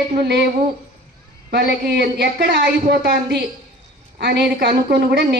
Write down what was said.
లేవు, వాళ్ళకి ఎక్కడ ఆగిపోతుంది అనేది కనుక్కొని కూడా.